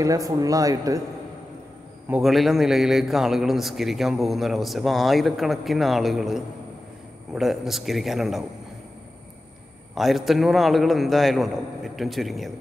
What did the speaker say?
നില ഫുള്ളായിട്ട് മുകളിലെ നിലയിലേക്ക് ആളുകൾ നിസ്കരിക്കാൻ പോകുന്നൊരവസ്ഥ. അപ്പോൾ ആയിരക്കണക്കിന് ആളുകൾ ഇവിടെ നിസ്കരിക്കാനുണ്ടാവും. 1500 ആളുകൾ എന്തായാലും ഉണ്ടാവും ഏറ്റവും ചുരുങ്ങിയത്.